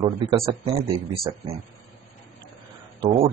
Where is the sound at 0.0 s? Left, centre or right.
Centre.